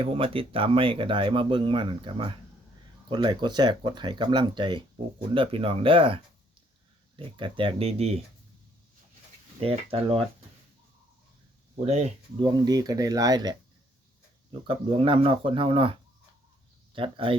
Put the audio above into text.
ผู้มาติดตามใหม่ก็ได้มาเบิ่งมานั่นก็มา กดไลค์กดแชร์กดให้กำลังใจปู่ขุนเด้อพี่น้องเด้อ เลขกระแตกดีๆ แตกตลอด ผู้ใดดวงดีก็ได้หลายแหละ อยู่กับดวงน้ำเนาะคนเฮาเนาะ จัดไอ